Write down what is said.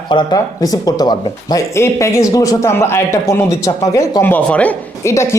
অর্ডারটা রিসিভ করতে পারবেন। ভাই, এই প্যাকেজগুলোর সাথে আমরা আরেকটা পণ্য দিচ্ছি আপনাকে কম্বো অফারে। এটা কি?